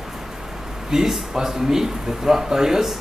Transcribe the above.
Please pass to me the truck tires.